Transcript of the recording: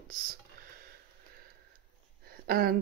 And